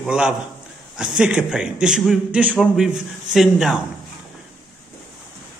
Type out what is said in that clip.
We'll have a thicker paint. This one we've thinned down.